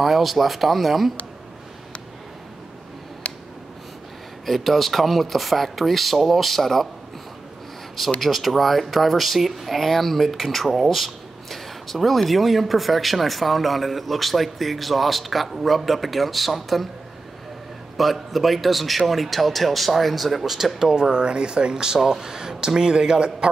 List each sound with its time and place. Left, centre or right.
0.0 s speech: centre
3.3 s a sound: left
4.6 s speech: centre
8.2 s speech: centre
17.9 s speech: centre
20.4 s speech: centre
20.8 s speech: right